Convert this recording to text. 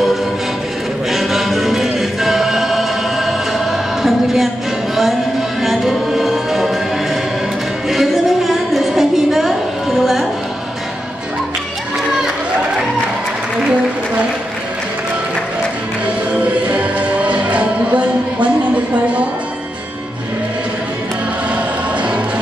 Come again, one-handed, please. Give them a hand. There's Kahiwa to the left. Right here to the right. Do one-handed poi ball.